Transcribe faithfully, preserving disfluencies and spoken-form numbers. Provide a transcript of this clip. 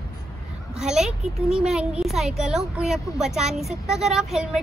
भले कितनी महंगी साइकिल हो, कोई आपको बचा नहीं सकता अगर आप हेलमेट।